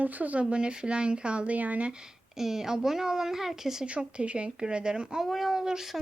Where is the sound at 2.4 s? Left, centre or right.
Centre.